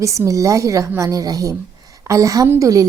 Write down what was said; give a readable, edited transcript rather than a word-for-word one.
বিসমিল্লাহির রহমানির রহিম। আলহামদুলিল্লাহ।